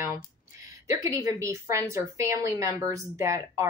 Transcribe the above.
There could even be friends or family members that